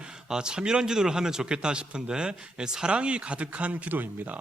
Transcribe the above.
참 이런 기도를 하면 좋겠다 싶은데 사랑이 가득한 기도입니다.